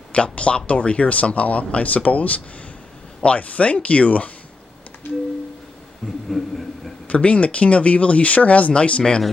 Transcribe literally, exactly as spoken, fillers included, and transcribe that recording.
got plopped over here somehow, I suppose. Why, thank you! For being the king of evil, he sure has nice manners.